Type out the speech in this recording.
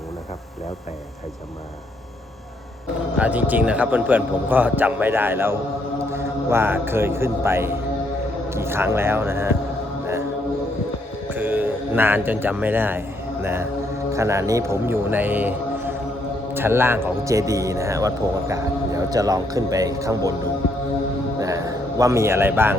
นะครับ แล้วแต่ใครจะมา จริงๆนะครับเพื่อนๆผมก็จำไม่ได้แล้ว ว่าเคยขึ้นไป กี่ครั้งแล้วนะฮะนะ คือนานจนจำไม่ได้นะขณะนี้ผมอยู่ใน ชั้นล่างของเจดีย์นะฮะวัดโพงอากาศ เดี๋ยวจะลองขึ้นไปข้างบนดู นะว่ามีอะไรบ้าง